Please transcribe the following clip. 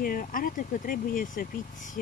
Arată că trebuie să fiți